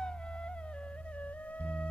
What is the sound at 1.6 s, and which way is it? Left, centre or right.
Music, left.